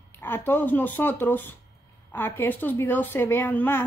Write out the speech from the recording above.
a todos nosotros a que estos videos se vean más.